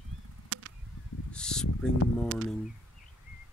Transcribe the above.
Spring morning.